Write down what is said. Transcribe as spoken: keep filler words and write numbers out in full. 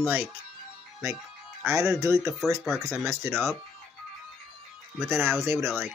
Like, like I had to delete the first part 'cause I messed it up. But then I was able to like.